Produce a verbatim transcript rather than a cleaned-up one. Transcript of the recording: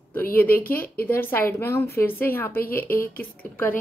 तो ये देखिए इधर साइड में हम फिर से यहाँ पे ये एक स्किप करेंगे।